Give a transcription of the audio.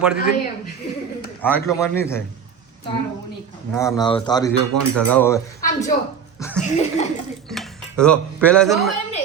મારી દીધી. હા, એટલો માર નહીં થાય. ચાલો, હું નહીં ખાઉં. ના ના, હવે તારી જેવું કોણ થાય? જાઓ હવે. આમ જો. જો પેલા છે ને. એમને.